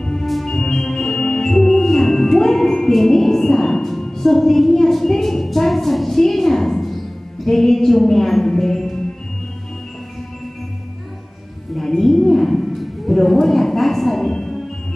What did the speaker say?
Una fuerte mesa sostenía tres tazas llenas de leche humeante. La niña probó la taza de